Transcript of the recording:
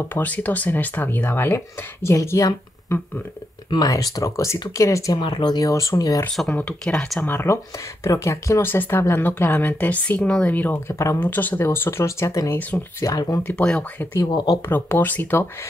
Propósitos en esta vida, ¿vale? Y el guía maestro, si tú quieres llamarlo Dios, universo, como tú quieras llamarlo, pero que aquí nos está hablando claramente signo de Virgo, que para muchos de vosotros ya tenéis algún tipo de objetivo o propósito.